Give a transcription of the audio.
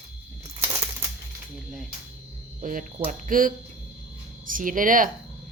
ฉีดเลย เปิดขวดกึก ฉีดเลยเด้อ.